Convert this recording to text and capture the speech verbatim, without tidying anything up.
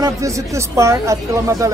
Visit this bar at Vila Madalena.